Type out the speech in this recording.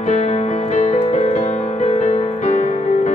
(no speech)